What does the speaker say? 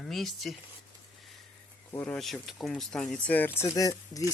Місці. Коротше, в такому стані. Це РЦД.